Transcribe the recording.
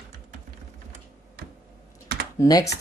Next.